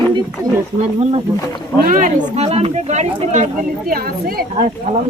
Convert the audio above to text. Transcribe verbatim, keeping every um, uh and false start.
না রে, সালাম দে, গাড়িতে লাগবে নিতে আসে।